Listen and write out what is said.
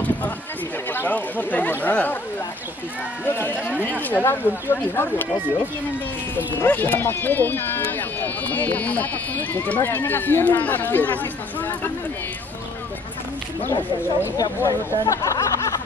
No tengo nada. Un millonario, un tío millonario, obvio. Tienen de Más quieren, más quieren. Más quieren, más quieren. Vamos,